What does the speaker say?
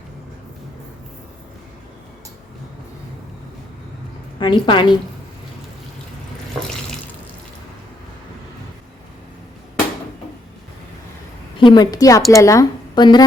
आणि पाणी. ही मटकी आपल्याला 15